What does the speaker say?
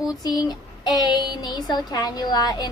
Putting a nasal cannula in.